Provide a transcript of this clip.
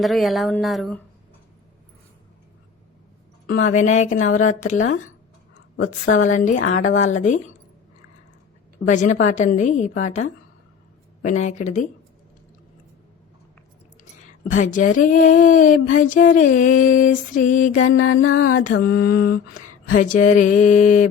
అందరూ ఎలా ఉన్నారు? మా వినాయక నవరాత్రుల ఉత్సవాలండి. ఆడవాళ్ళది భజన పాట అండి ఈ పాట, వినాయకుడిది. భజరే భజరే శ్రీ గణనాథం భజరే.